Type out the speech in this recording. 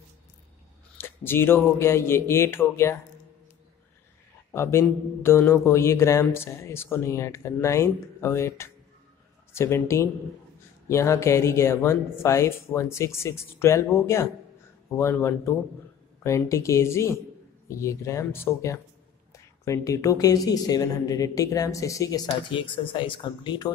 0 हो गया, ये 8 हो गया। अब इन दोनों को, ये ग्राम्स है, इसको नहीं ऐड करना, 9 और 8 17, यहाँ कैरी गया 1 5 1 6 6 12 हो गया, 1 1 2 20 kg, ये ग्राम्स हो गया, 22 kg 780 grams. इसी के साथ ये एक्सरसाइज कंप्लीट हो।